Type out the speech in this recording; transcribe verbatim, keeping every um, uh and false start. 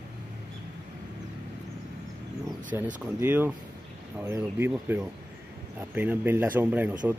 No, se han escondido. Ahora los vimos, pero apenas ven la sombra de nosotros.